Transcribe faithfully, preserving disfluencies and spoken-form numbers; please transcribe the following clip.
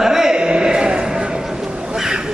Vez.